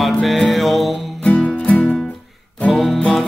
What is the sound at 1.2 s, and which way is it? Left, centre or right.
Music, left.